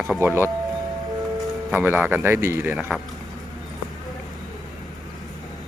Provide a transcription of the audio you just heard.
ขบวนรถ ทำเวลากันได้ดีเลยนะครับ